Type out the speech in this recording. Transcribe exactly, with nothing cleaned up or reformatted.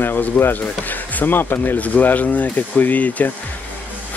Его сглаживать. Сама панель сглаженная, как вы видите.